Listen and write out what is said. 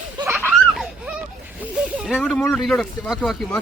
ഇനി അങ്ങോട്ട് മുകളിലോട്ട്, ഇതിലോട്ട് ബാക്കി ബാക്കി.